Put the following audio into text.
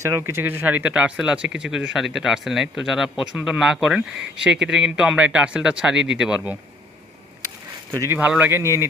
এছাড়াও কিছু কিছু শাড়িতে টার্সেল আছে, কিছু কিছু শাড়িতে টার্সেল নেই। তো যারা পছন্দ না করেন সেই ক্ষেত্রে কিন্তু আমরা এই টার্সেলটা ছাড়িয়ে দিতে পারবো। তো যদি ভালো লাগে নিয়ে নিতে।